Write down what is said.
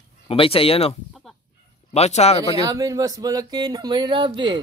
Mabait sa iyo, no? Apa. Bakit sa akin? Pag amin mas malaki na may rabbit.